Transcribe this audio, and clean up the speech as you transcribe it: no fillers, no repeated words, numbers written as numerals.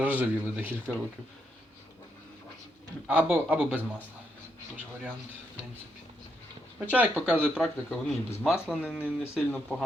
Ржавіли декілька років. Або без масла. Дуже варіант, в принципі. Хоча, як показує практика, вони і без масла не сильно погано.